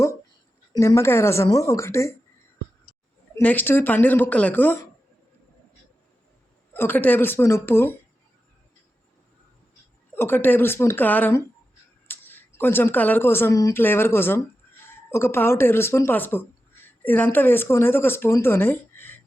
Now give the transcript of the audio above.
నిమ్మకాయ రసము ఒకటి. నెక్స్ట్ పన్నీర్ ముక్కలకు 1 టేబుల్ స్పూన్ ఉప్పు, 1 టేబుల్ స్పూన్ కారం, కొంచెం కలర్ కోసం ఫ్లేవర్ కోసం ఒక పావు టేబుల్ స్పూన్ పసుపు. ఇదంతా వేసుకొని అయితే ఒక స్పూన్తోని.